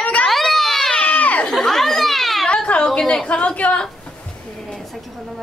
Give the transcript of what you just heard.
カラオケね、カラオケは先ほどま